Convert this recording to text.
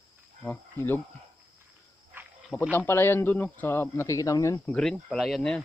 Oh, ilog. Papuntang palayan dun, no? Sa nakikita mo yun, green, palayan na yan.